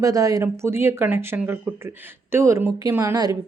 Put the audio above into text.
50,000 புதிய கனெக்ஷன்கள் குறித்து ஒரு முக்கியமான அறிவிப்பு.